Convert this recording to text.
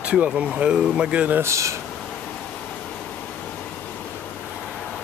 Two of them. Oh my goodness.